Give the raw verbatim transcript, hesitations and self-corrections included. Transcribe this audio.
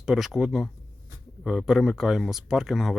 Безперешкодно е, перемикаємо з паркінга.